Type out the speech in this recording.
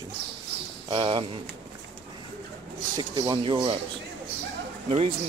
61 euros. And the reason